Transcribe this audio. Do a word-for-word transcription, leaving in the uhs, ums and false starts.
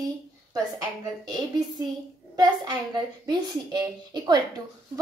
Plus angle A B C plus angle B C A equal to.